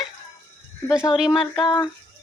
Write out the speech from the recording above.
இப்போ சௌரியமாக இருக்கா?